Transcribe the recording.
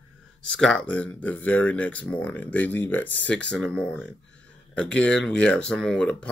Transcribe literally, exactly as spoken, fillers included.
Scotland the very next morning. They leave at six in the morning. Again, we have someone with a